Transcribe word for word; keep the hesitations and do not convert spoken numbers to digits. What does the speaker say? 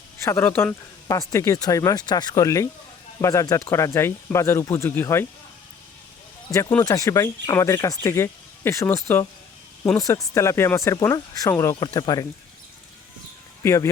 সাধারণত পাঁচ থেকে ছয় মাস চাষ করলেই বাজারজাত করা যায়, বাজার উপযোগী হয়। যে কোনো চাষি ভাই আমাদের কাছ থেকে এ সমস্ত মনোসেক্স তেলাপিয়া মাছের পোনা সংগ্রহ করতে পারেন। প্রিয়।